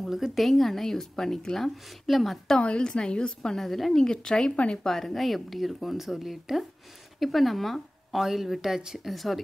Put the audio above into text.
உங்களுக்கு தேங்காய் எண்ணெய் யூஸ் பண்ணிக்கலாம். இல்லை மற்ற ஆயில்ஸ் நான் யூஸ் பண்ணதில் நீங்கள் ட்ரை பண்ணி பாருங்கள் எப்படி இருக்கும்னு சொல்லிட்டு. இப்போ நம்ம ஆயில் விட்டாச்சு, சாரி.